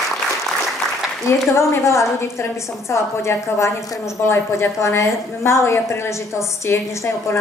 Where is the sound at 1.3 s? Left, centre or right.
Left.